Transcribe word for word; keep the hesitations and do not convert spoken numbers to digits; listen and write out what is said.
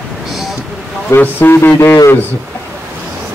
The C B D is.